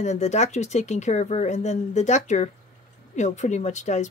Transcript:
And then the doctor's taking care of her, and then the doctor, pretty much dies.